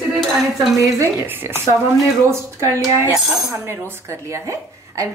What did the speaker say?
And it's amazing. Yes. So अब हमने roast कर लिया है। अब हमने रोस्ट कर लिया है। I